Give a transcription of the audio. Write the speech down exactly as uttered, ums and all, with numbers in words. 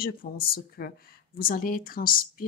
Je pense que vous allez être inspiré.